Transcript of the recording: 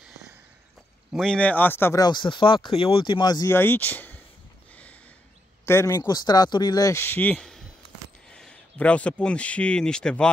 Mâine asta vreau să fac, e ultima zi aici. Termin cu straturile și vreau să pun și niște